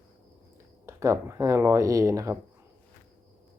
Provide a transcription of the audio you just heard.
เท่ากับ 500A นะครับ